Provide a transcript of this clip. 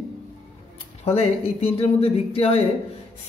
ফলে এই তিনটের মধ্যে বিক্রিয়া হয়ে।